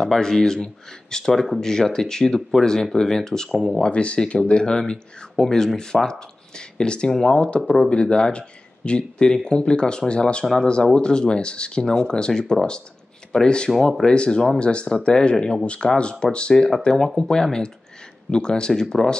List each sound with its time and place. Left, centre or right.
0.0 s speech: centre
3.5 s speech: centre
3.8 s speech: left
5.3 s speech: centre
7.9 s speech: left
10.4 s speech: centre
11.0 s speech: left